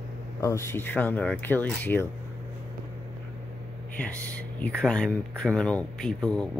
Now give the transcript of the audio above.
Oh, she's found her Achilles heel. Yes, you crime criminal people.